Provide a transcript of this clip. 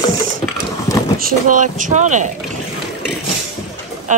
She's electronic.